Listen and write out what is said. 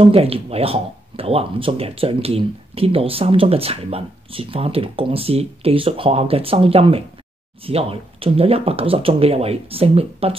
中嘅葉偉航、95中嘅張健、鐵路三中嘅齊文、雪花鐵路公司技術學校嘅周一鳴。此外，仲有190中嘅一位姓名不。